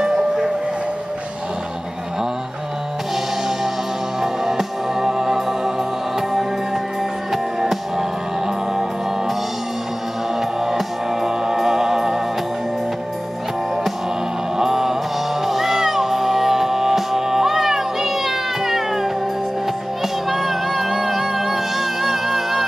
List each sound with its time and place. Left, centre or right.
0.0 s music: right
4.2 s music: centre
10.6 s music: centre
14.6 s a sound: centre
15.4 s music: centre
20.0 s music: centre
20.9 s music: centre